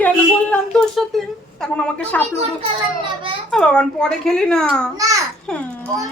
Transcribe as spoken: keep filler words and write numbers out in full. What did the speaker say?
কেন বললাম তোর সাথে? এখন আমাকে সাপ লুডো। কোন কালার নেবে? বাবান, পরে খেলি না। না। হুম।